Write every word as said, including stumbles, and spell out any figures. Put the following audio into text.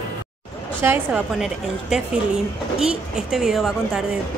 Shai se va a poner el tefilín y este video va a contar de